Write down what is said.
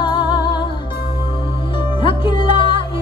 Dakila.